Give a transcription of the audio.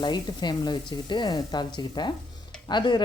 Light ஃப்ளேமில் வச்சுக்கிட்டு தாளிச்சிக்கிட்டேன். அது.